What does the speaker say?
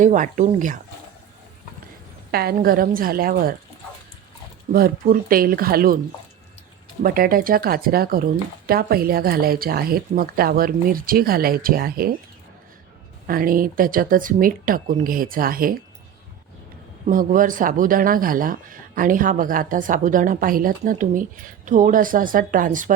वाटून घ्या. पॅन गरम झाल्यावर भरपूर तेल घालून बटाट्याच्या काचऱ्या करून त्या पहिल्या घालायच्या आहेत. मग त्यावर मिरची घालायची आहे आणि त्याच्यातच मीठ टाकून घ्यायचं आहे. मग वर साबुदाणा घाला आणि हा बघा, आता साबुदाणा पाहिलात ना तुम्ही, थोडासा असा ट्रान्सफर.